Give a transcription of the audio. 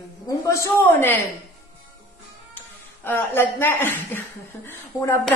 Un bacione! Un abbraccio.